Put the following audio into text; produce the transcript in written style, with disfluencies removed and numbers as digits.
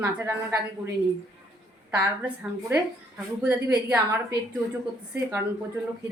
মাছের রান্নাটা আগে করে নিই, তারপরে স্নান করে ঠাকুর পূজা দিবে। এদিকে আমার পেট চোচো করতেছে, কারণ প্রচণ্ড খিদে।